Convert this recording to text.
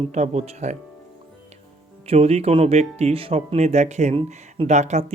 বোঝায়। যদি কোনো ব্যক্তি স্বপ্নে দেখেন ডাকাতি।